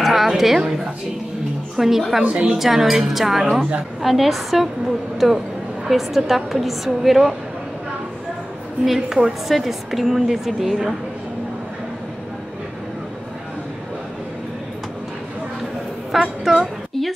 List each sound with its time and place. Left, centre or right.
0.0 s a sound: centre
1.8 s a woman's voice: centre
2.2 s a woman's voice: right
2.5 s a woman's voice: centre
5.9 s a woman's voice: centre
8.8 s a woman's voice: centre
16.1 s a sound: centre